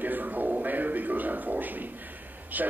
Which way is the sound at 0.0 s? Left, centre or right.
Right.